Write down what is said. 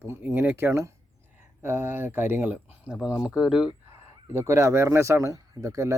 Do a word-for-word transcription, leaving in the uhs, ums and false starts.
അപ്പം ഇങ്ങനെയൊക്കെയാണ് കാര്യങ്ങൾ. അപ്പോൾ നമുക്കൊരു ഇതൊക്കെ ഒരു അവയർനെസ്സാണ്. ഇതൊക്കെ എല്ലാ.